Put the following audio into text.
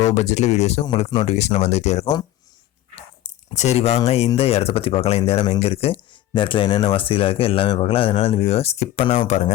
Low பட்ஜெட்டில் வீடியோஸும் உங்களுக்கு நோட்டிஃபிகேஷனில் வந்துகிட்டே இருக்கும். சரி வாங்க இந்த இடத்த பற்றி பார்க்கலாம். இந்த இடம் எங்கே இருக்குது, இந்த இடத்துல என்னென்ன வசதிகளாக இருக்குது எல்லாமே பார்க்கலாம். அதனால் இந்த வீடியோவை ஸ்கிப் பண்ணாமல் பாருங்கள்.